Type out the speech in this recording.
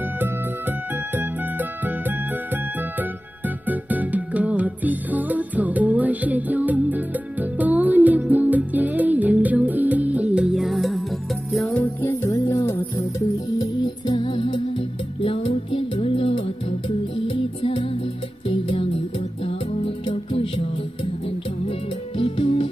Có thì khó thổ xe chông, bó niệm mong chế nhân rong y ya, lâu thiên lúa lo thổ bự y cha, lâu thiên lúa lo thổ bự y cha, chế yang của tao trâu cứ rõ tan rong.